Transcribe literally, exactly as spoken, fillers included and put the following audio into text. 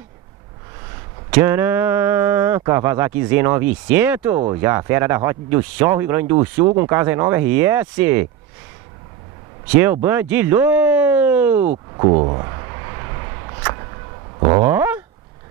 Tcharam! Kawasaki Z novecentos, já fera da Rota do Sol, Rio Grande do Sul, com K Z nove R S. Seu bando de louco! Ó!